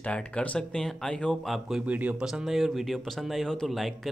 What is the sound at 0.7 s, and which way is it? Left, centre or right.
Speech, centre.